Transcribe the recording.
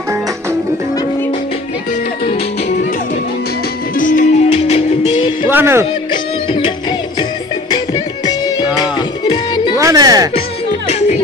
Pu-an ho. Pu-an he.